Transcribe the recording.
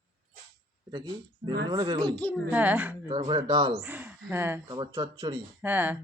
এটা কি বেগুনি মানে বেগুনি। হ্যাঁ। তারপরে ডাল। হ্যাঁ। তারপর চচ্চড়ি। হ্যাঁ।